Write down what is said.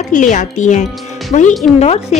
ले आती है। वहीं इंदौर से